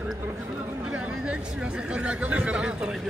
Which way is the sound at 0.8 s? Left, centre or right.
Centre.